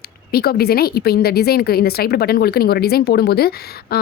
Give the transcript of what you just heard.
Peacock டிசைனை இப்போ இந்த டிசைனுக்கு, இந்த ஸ்ட்ரைப்டு பட்டன் ஹோலுக்கு நீங்கள் ஒரு டிசைன் போடும்போது.